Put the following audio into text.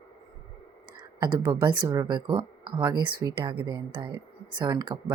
ಅದು ಬಬಲ್ಸ್ ಬರಬೇಕು, ಅವಾಗೇ ಸ್ವೀಟ್ ಆಗಿದೆ ಅಂತ. 7 ಕಪ್.